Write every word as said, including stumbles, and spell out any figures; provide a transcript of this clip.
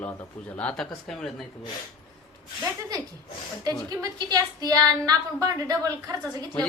होता पूजाला, आता कसं काय मिळत नाही ते बरं? भेटत आहे की, पण त्याची किंमत किती असते आणि आपण भांड डबल खर्चाचं घेतलं.